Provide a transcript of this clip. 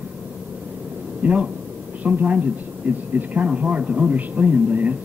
You know, sometimes it's kind of hard to understand that.